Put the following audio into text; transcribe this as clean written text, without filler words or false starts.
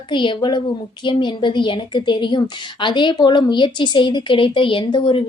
எவ்வளவு முக்கியம் என்பது எனக்கு தெரியும். அதே போல முயற்சி செய்து கிடைத்த எந்த ஒரு.